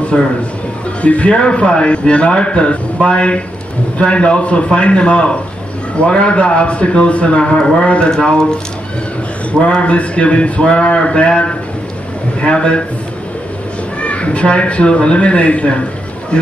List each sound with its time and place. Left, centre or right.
0.1 s a man's voice: left
9.5 s a man's voice: left
14.0 s a man's voice: left